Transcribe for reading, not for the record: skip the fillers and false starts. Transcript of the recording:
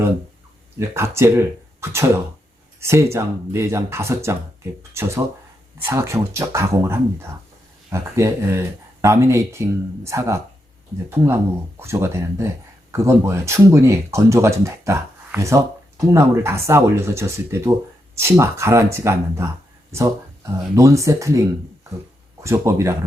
각재를 붙여요. 3장, 4장, 5장 이렇게 붙여서 사각형으로 쭉 가공을 합니다. 그게 라미네이팅 사각 이제 통나무 구조가 되는데 그건 뭐예요? 충분히 건조가 좀 됐다. 그래서 통나무를 다 쌓아 올려서 지었을 때도 치마 가라앉지가 않는다. 그래서 논 세틀링 그 구조법이라.